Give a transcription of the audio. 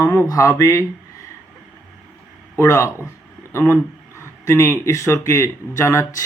সমভাবে ওড়াও, এমন তিনি ঈশ্বরকে জানাচ্ছেন।